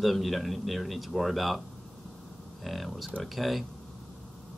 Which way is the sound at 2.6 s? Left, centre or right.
Centre.